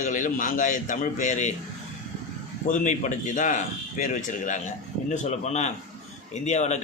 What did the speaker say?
மாங்காயை தமிழ் பெயரை பொதுமைப்படுத்தி தான் பேர் வச்சுருக்கிறாங்க. இன்னும் சொல்லப்போனால் இந்தியாவோட.